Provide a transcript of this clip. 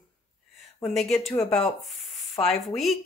When they get to about 5 weeks,